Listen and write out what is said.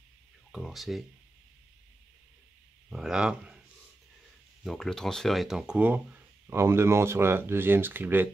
Je vais recommencer. Voilà. Donc le transfert est en cours. On me demande sur la deuxième scriblette